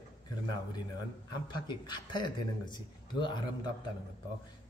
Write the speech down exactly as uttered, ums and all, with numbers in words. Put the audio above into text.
그러나 우리는 안팎이 같아야 되는 것이 더 아름답다는 것도.